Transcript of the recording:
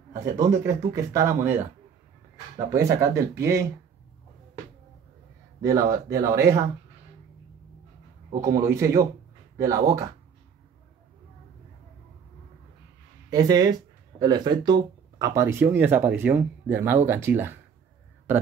¿Dónde crees tú que está la moneda? La puedes sacar del pie, de la oreja, o como lo hice yo, de la boca. Ese es el efecto aparición y desaparición del mago Canchila.